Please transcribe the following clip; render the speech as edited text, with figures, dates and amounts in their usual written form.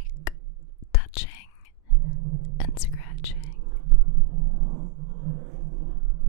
Touching and scratching.